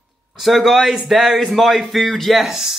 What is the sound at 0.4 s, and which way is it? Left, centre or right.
Speech, centre.